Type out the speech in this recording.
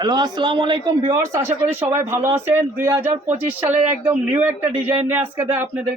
Hello, আসসালামু আলাইকুম viewers, আশা করি সবাই ভালো আছেন। 2025 সালের একদম নিউ একটা ডিজাইন নিয়ে আজকে আপনাদের।